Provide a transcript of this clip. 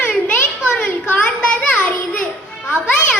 மெய்ப்பொருள் காண்பது அரிது. அவை.